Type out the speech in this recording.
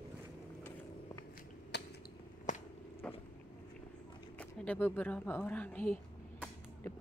Ada beberapa orang di depan.